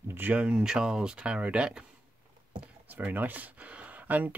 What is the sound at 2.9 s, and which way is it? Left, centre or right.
Speech, right.